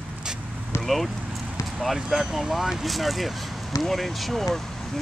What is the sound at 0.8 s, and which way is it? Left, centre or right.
Speech, centre.